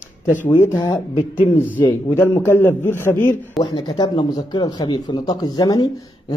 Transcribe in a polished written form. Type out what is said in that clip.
تسويتها بتتم إزاي، وده المكلف بيه الخبير. وإحنا كتبنا مذكره الخبير في النطاق الزمني.